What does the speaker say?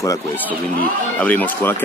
Ancora questo, quindi avremo scuola.